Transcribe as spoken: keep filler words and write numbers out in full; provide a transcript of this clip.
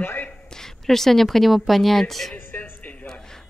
Прежде всего, необходимо понять,